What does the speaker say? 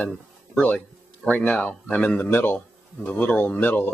And really, right now, I'm in the middle, the literal middle.